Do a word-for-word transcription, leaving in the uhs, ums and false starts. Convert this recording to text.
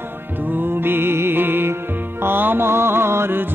তুমি আমার।